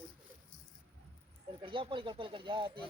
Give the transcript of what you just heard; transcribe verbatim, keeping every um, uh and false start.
पलीकडे घ्या, पलीकड पलीकडे घ्या ते.